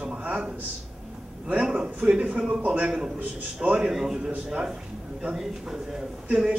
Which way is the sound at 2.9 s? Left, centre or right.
Centre.